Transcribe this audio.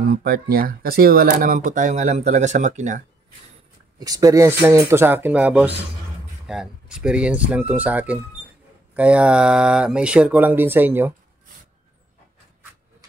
Part niya. Kasi wala naman po tayong alam talaga sa makina. Experience lang yun to sa akin mga boss. Yan, experience lang to sa akin. Kaya may share ko lang din sa inyo.